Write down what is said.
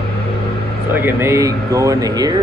So like it may go into here.